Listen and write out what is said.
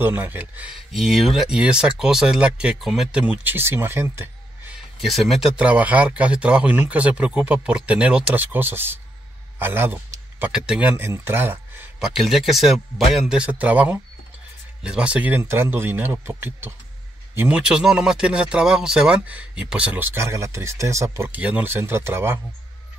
Don Ángel. Y esa cosa es la que comete muchísima gente, que se mete a trabajar, casi trabajo, y nunca se preocupa por tener otras cosas al lado, para que tengan entrada, para que el día que se vayan de ese trabajo, les va a seguir entrando dinero poquito. Y muchos no, nomás tienen ese trabajo, se van y pues se los carga la tristeza porque ya no les entra trabajo.